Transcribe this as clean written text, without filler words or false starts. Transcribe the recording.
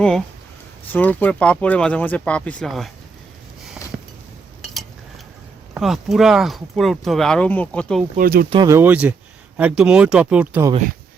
স্নোর উপরে পা পড়ে মাঝে মাঝে পা পিছলা হয়। পুরা উপরে উঠতে হবে, আরও কত উপরে যে উঠতে হবে, ওই যে একদম ওই টপে উঠতে হবে।